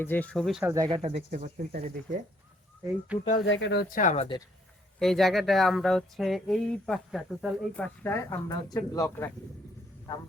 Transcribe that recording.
এই যে সুবিশাল জায়গাটা দেখতে পাচ্ছেন চারিদিকে, এই টোটাল জায়গাটা হচ্ছে আমাদের। এই জায়গাটা আমরা হচ্ছে এই পাশটা, টোটাল এই পাশটায় আমরা হচ্ছে ব্লক রাখি। আমরা।